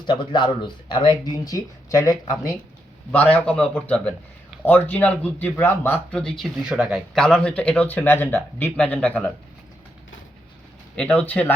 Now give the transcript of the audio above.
তারপর দিলে আরও লুজ, আরও 1-2 ইঞ্চি চাইলে আপনি বাড়ায়ও কমায়ও পড়তে পারবেন। অরিজিনাল গুদ্দি ব্রা মাত্র দিচ্ছি 200 টাকায়। কালার হয়তো এটা হচ্ছে magenta, deep magenta colour, এটা হচ্ছে।